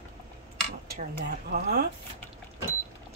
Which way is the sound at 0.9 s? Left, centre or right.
Right.